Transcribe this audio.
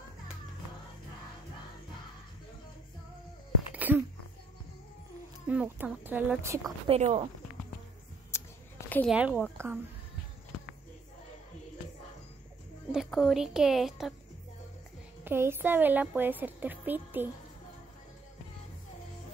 No me gusta mostrarlo, chicos, pero es que hay algo acá. Descubrí que Isabela puede ser Te Fiti.